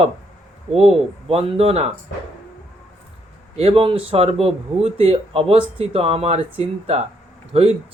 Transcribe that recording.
ও বন্দনা এবং সর্বভূতে অবস্থিত আমার চিন্তা, ধৈর্য।